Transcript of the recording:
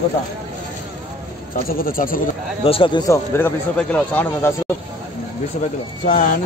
400 400 400 2 kilo 300, मेरे का 20 रुपये किलो, 4 10 20 रुपये किलो।